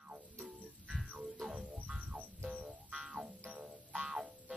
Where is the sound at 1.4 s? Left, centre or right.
Right.